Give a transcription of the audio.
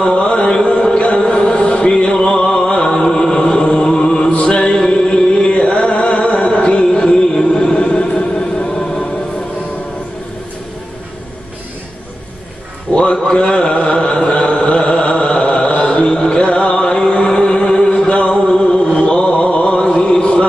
ويكفر عنهم سيئاتهم وكان ذلك عند الله.